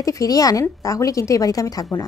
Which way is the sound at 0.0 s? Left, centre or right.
Left.